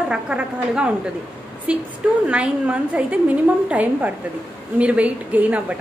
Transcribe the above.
రకరకాలుగా ఉంటుంది. 6 to 9 months అయితే మినిమం టైం పడుతుంది మీరు వెయిట్ గెయిన్ అవ్వటానికి.